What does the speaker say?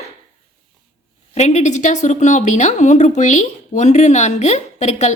ரெண்டு டிஜிட்டாக சுருக்கணும் அப்படின்னா 3.14 பெருக்கல்.